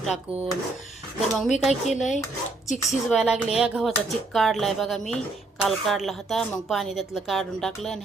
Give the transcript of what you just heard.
टाकून. तर मग मी काय केलं आहे, चिक शिजवायला लागले. या गव्हाचा चिक काढलाय बघा, मी काल काढला होता. मग पाणी त्यातलं काढून टाकलं आणि.